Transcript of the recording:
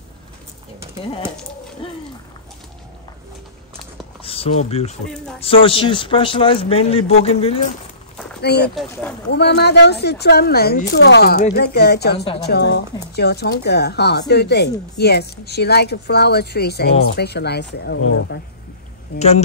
Yes. So beautiful. So she specialized mainly bougainvillea? 那吴妈妈都是专门做那个九重葛哈，对不对？Yes, she likes flower trees and specialize all over. Can